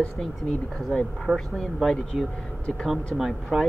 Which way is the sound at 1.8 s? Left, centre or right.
Centre.